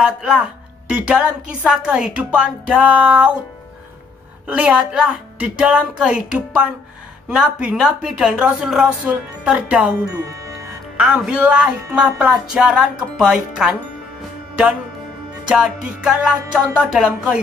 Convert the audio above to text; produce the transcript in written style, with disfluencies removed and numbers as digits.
Lihatlah di dalam kisah kehidupan Daud. Lihatlah di dalam kehidupan nabi-nabi dan rasul-rasul terdahulu. Ambillah hikmah pelajaran kebaikan dan jadikanlah contoh dalam kehidupan.